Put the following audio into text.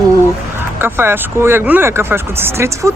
Кафешку, як, ну, як кафешку, це стрітфуд.